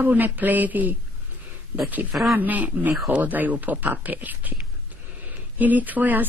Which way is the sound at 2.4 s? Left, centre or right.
Right.